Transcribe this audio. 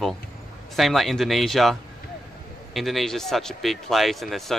Same like Indonesia. Indonesia is such a big place and there's so